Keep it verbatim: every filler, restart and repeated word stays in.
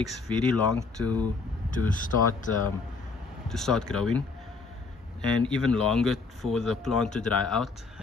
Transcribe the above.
Takes very long to to start um, to start growing, and even longer for the plant to dry out.